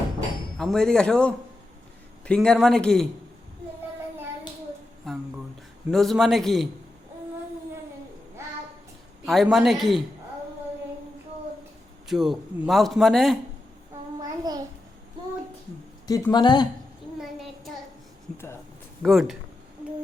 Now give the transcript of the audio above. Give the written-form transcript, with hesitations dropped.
আম্মু, এদিকে আসো। ফিঙ্গার মানে কি? আঙ্গুল। নোজ মানে কি? আই মানে কি? চোখ। মাউথ মানে? টিথ মানে? গুড।